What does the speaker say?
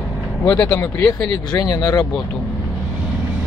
Вот это мы приехали к Жене на работу.